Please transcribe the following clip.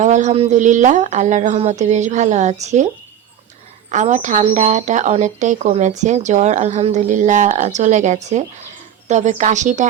আলহামদুলিল্লাহ, আল্লাহর রহমতে বেশ ভালো আছি। আমার ঠান্ডাটা অনেকটাই কমেছে, জ্বর আলহামদুলিল্লাহ চলে গেছে, তবে কাশিটা